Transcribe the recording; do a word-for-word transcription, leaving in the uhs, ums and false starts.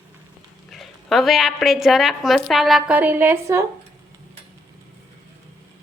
હવે આપણે જરાક મસાલા કરી લેશું.